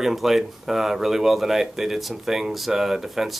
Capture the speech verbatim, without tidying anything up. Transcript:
Oregon played uh, really well tonight. They did some things uh, defensively.